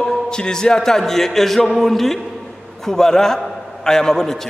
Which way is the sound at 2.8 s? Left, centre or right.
Centre.